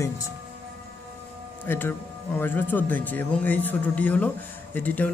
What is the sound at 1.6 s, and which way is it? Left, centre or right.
Speech, centre.